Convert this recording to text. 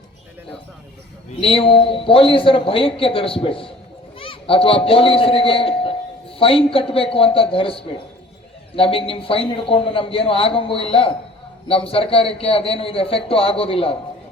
ನೀವು ಪೊಲೀಸರ ಭಯಕ್ಕೆ ಧರಿಸ್ಬೇಡಿ ಅಥವಾ ಪೊಲೀಸರಿಗೆ ಫೈನ್ ಕಟ್ಟಬೇಕು ಅಂತ ಧರಿಸ್ಬೇಡಿ. ನಮಗೆ ನಿಮ್ಮ ಫೈನ್ ಹಿಡ್ಕೊಂಡು ನಮ್ಗೇನು ಆಗಂಗೂ ಇಲ್ಲ, ನಮ್ಮ ಸರ್ಕಾರಕ್ಕೆ ಅದೇನು ಇದು ಎಫೆಕ್ಟು ಆಗೋದಿಲ್ಲ.